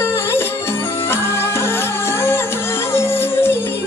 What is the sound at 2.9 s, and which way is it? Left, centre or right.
Music, left.